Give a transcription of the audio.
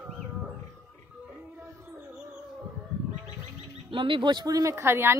Mummy Bhojpuri में खरियानी।